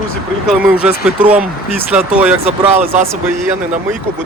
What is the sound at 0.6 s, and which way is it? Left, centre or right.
Speech, centre.